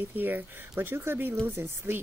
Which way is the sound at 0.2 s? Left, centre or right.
Right.